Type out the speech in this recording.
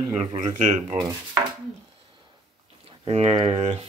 Λοιπόν. Ναι.